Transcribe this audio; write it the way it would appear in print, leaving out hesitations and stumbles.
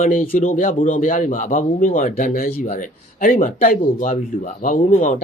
နေရွှေတုံဘုရားဘူတော်ဘုရားတွေမှာအဘဘိုးမင်းကောင်ဓာတ်နန်းရှိပါတယ်။အဲ့ဒီမှာတိုက်ပုံသွားပြီးလှူပါ။အဘဘိုးမင်းကောင်။